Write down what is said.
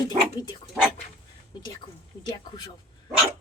ওই দেখো, ওই দেখো, ওই দেখো, ওই দেখো সব।